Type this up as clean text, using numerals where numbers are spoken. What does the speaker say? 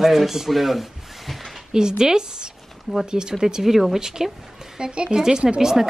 И здесь вот есть вот эти веревочки. И здесь написано.